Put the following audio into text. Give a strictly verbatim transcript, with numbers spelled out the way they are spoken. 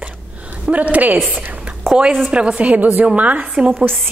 Número três, coisas para você reduzir o máximo possível.